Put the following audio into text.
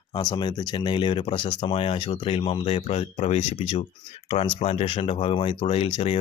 ആ സമയത്ത് ചെന്നൈയിലെ ഒരു പ്രശസ്തമായ ആശുപത്രിയിൽ മമതയെ പ്രവേശിപ്പിച്ചു. ട്രാൻസ്പ്ലാന്റേഷന്റെ ഭാഗമായി തുടയിൽ ചെറിയ.